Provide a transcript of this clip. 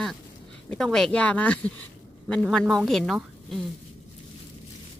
าก ไม่ต้องแหวกหญ้ามา มันมองเห็นเนาะ